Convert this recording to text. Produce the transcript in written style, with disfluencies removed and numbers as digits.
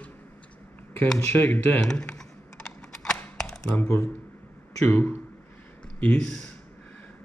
Can check then number 2 is.